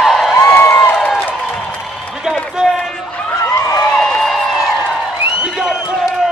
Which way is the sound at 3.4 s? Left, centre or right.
Left.